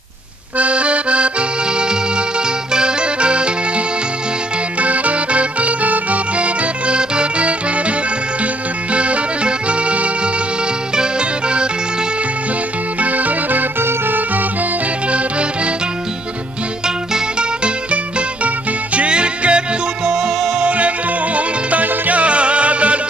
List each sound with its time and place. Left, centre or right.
0.6 s accordion: right
1.8 s music: right
4.7 s music: right
8.9 s music: right
13.0 s music: right
13.7 s music: right
15.0 s music: right
16.8 s music: right
18.9 s music: right
20.1 s music: centre
20.6 s music: right
22.2 s music: right